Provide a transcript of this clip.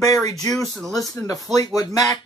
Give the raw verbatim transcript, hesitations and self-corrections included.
Berry juice and listening to Fleetwood Mac.